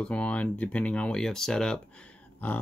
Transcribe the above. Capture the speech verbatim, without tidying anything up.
Pokemon, depending on what you have set up. Um,